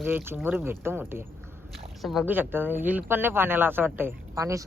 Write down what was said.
म्हणजे चिंबोरी भेटतो मोठी. असं बघू शकता तुम्ही, येईल पण नाही पाण्याला असं वाटतंय पाणी.